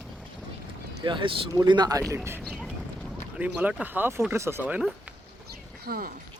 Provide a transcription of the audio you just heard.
हे आहे सुमोलिना आयलंड आणि मला वाटतं हा फोर्ट्रेस असावा आहे ना? हां.